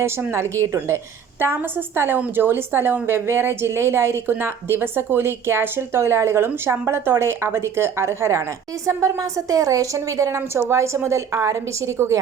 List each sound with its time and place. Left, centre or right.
0.0 s a woman's voice: right
2.0 s a woman's voice: right